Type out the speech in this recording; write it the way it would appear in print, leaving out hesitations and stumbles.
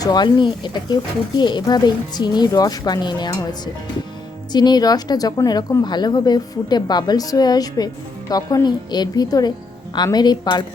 জল নিয়ে এটাকে ফুটিয়ে এভাবেই চিনির রস বানিয়ে নেওয়া হয়েছে। চিনির রসটা যখন এরকম ভালোভাবে ফুটে বাবলস হয়ে আসবে, তখনই এর ভিতরে আমের এই পাল্প।